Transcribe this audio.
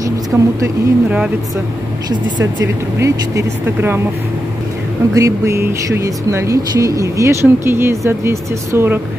Может быть, кому-то и нравится. 69 рублей 400 граммов. Грибы еще есть в наличии. И вешенки есть за 240.